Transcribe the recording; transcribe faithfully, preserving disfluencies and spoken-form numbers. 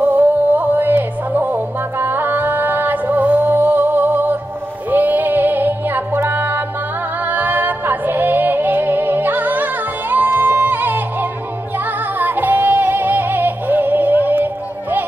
えさのまがしょえやこらまかせやえやえ。